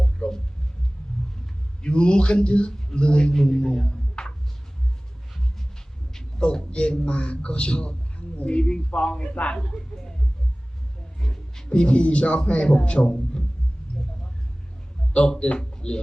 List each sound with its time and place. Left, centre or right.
0.2 s a sound: left
1.8 s a man's voice: left
6.4 s a man's voice: left
9.6 s speech: centre
11.2 s a man's voice: centre
15.1 s a man's voice: left